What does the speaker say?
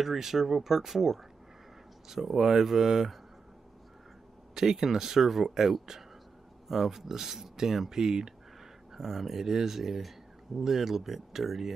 Jittery Servo Part 4. So I've taken the servo out of the Stampede. It is a little bit dirty.